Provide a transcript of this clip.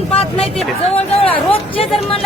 पाहत नाही ते. जवळजवळ रोजचे जर म्हणलं.